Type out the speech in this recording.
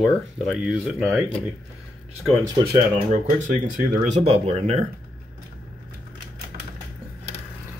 That I use at night. Let me just go ahead and switch that on real quick so you can see there is a bubbler in there.